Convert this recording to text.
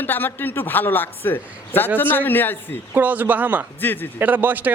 আমার একটু ভালো লাগছে, যার জন্য আমি নিয়ে আসছি। ক্রস ব্রাহমা। জি জি জি। এটার বয়সটা?